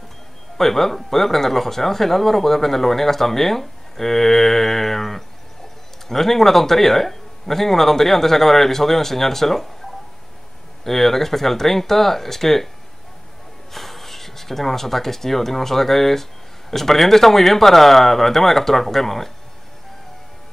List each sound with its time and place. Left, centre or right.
0.6 s speech: centre
10.8 s speech: centre
13.7 s speech: centre